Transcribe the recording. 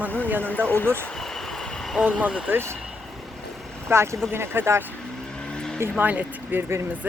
Onun yanında olur, olmalıdır. Belki bugüne kadar ihmal ettik birbirimizi.